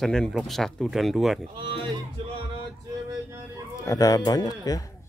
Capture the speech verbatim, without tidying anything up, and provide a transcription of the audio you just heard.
Senen Blok satu dan dua nih. Ada banyak ya.